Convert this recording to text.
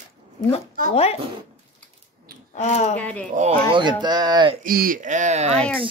No, what? Oh, got it. Oh, look at that. EX. Iron.